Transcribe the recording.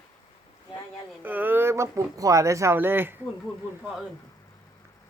อย่าเล่น เอ้ย มาปลุกพ่อแต่เช้าเลย พุ่นพุ่นพุ่นพ่อเอิ้น